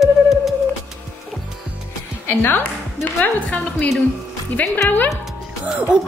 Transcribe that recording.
En dan doen we, wat gaan we nog meer doen? Die wenkbrauwen? Oh.